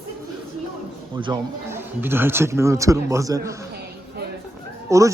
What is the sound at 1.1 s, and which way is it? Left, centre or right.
A man's voice, centre.